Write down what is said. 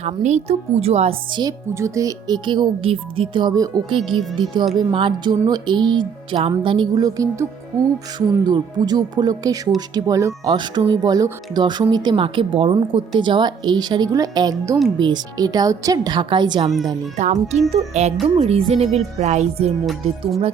সামনেই তো পুজো আসছে, পুজোতে একেও গিফট দিতে হবে, ওকে গিফট দিতে হবে। মার জন্য এই জামদানিগুলো কিন্তু খুব সুন্দর। পুজো উপলক্ষে ষষ্ঠী বলো, অষ্টমী বলো, দশমীতে মাকে বরণ করতে যাওয়া, এই শাড়িগুলো একদম বেস্ট। এটা হচ্ছে ঢাকাই জামদানি, দাম কিন্তু একদম রিজনেবল প্রাইসের মধ্যে। তোমরা।